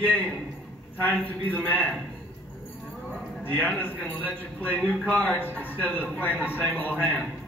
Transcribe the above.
Game, time to be the man. Deanna's gonna let you play new cards instead of playing the same old hand.